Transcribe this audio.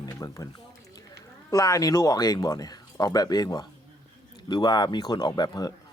นี่เบิ่งเพิ่น ลายนี่ลูกออกเองบ่นี่ออกแบบเองบ่ หรือว่ามีคนออกแบบเพิ่น?